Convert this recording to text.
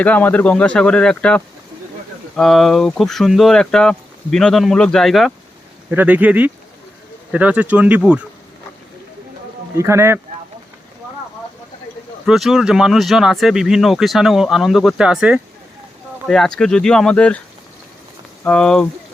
আমাদের গঙ্গাসাগরের একটা খুব সুন্দর একটা বিনোদনমূলক জায়গা, এটা দেখিয়ে দিই। সেটা হচ্ছে চণ্ডীপুর। এখানে প্রচুর মানুষজন আসে, বিভিন্ন ওকেশানে আনন্দ করতে আসে। তাই আজকে যদিও আমাদের